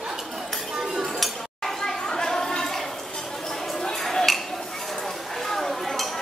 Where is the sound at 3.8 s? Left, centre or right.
Centre.